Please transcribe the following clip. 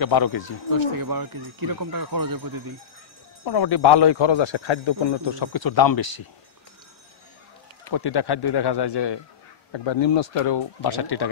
12 KG. 10 থেকে 12 KG. কিরকম টাকা খরচ হয় প্রতিদিন? মোটামুটি ভালোই খরচ আসে। খাদ্য পণ্য তো সবকিছুর দাম বেশি, প্রতিটা খাদ্য দেখা যায় যে একবার নিম্ন স্তরেও 62 টাকা।